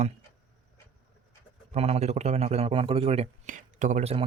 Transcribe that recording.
প্রমাণ আমাদের তো করতে হবে, না করলে আমরা প্রমাণ করবো কী করে? তোকে বললো স্যার।